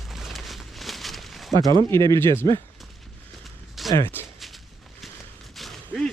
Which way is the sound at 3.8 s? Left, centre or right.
Centre.